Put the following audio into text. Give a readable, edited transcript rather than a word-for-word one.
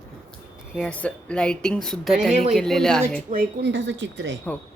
हे असं लाइटिंग सुद्धा आणि हे त्यांनी केलेलं आहे. वैकुंठाचं चित्र आहे. हो.